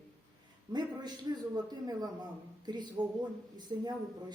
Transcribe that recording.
Ми пройшли золотими ланами крізь вогонь і синяву.